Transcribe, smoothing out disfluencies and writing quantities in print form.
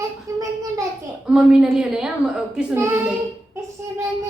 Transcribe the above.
मम्मीनं लिहिलंय हा, किसूने लिहिलंय.